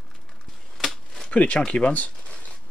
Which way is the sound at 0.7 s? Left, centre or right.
Centre.